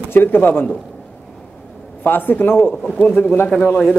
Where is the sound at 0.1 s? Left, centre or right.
Left.